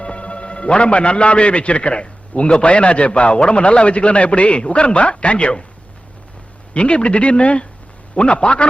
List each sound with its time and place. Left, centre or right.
0.0 s a man's voice: left
6.7 s a man's voice: left